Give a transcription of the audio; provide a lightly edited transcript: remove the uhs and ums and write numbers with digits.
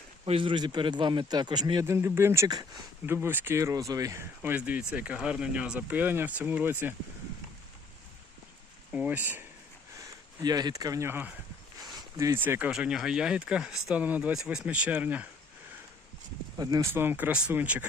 Ось, друзі, перед вами також мій один любимчик, дубовський розовий. Ось дивіться, яке гарне в нього запилення в цьому році. Ось ягідка в нього. Дивіться, яка вже в нього ягідка станом на 28 червня. Одним словом, красунчик.